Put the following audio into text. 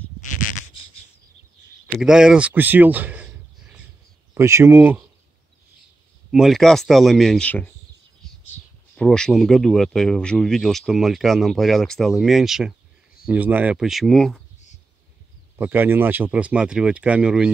Когда я раскусил, почему малька стало меньше, в прошлом году это я уже увидел, что малька нам порядок стало меньше, не знаю почему, пока не начал просматривать камеру.